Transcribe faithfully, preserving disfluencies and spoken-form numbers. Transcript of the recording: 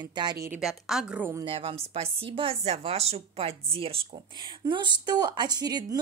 Комментарии. Ребят, огромное вам спасибо за вашу поддержку. Ну что, очередной